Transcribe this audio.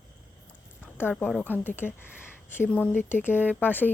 তারপর ওখান থেকে শিব মন্দির থেকে পাশেই।